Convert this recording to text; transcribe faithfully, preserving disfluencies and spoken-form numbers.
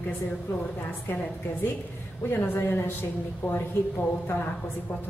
Mérgező klórgáz keletkezik. Ugyanaz a jelenség, mikor hipó találkozik otthon.